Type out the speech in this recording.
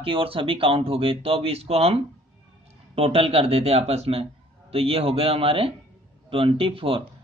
बाकी और सभी काउंट हो गए। तो अब इसको हम टोटल कर देते हैं आपस में, तो ये हो गए हमारे 24।